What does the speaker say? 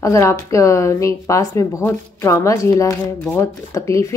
अगर आप ने पास्ट में बहुत ट्रॉमा झेला है, बहुत तकलीफ़ें।